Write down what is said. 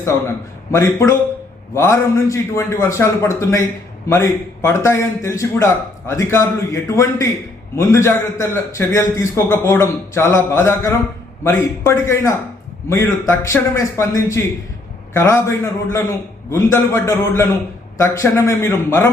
ఉన్నాను. మరి ఇప్పుడు వారం నుంచి ఇటువంటి వర్షాలు పడుతున్నాయి. మరి పడతాయని తెలిసి కూడా అధికారులు ఎటువంటి ముందు జాగ్రత్తల చర్యలు తీసుకోకపోవడం చాలా బాధాకరం. మరి ఇప్పటికైనా మీరు తక్షణమే స్పందించి ఖరాబైన రోడ్లను, గుంతలు పడ్డ రోడ్లను తక్షణమే మీరు.